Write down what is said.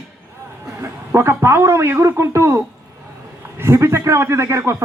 ఒక పావురం ఎగురుకుంటూ శిబి చక్రవర్తి దగ్గరకు వస్తుంది.